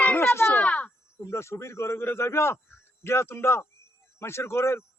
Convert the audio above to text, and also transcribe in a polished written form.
শোনো শিষ্য, তোমরা সবির ঘরে ঘরে যাইবা, গিয়া তোমরা মানুষের ঘরের।